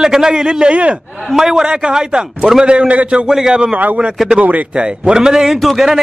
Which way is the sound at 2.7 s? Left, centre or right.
Right.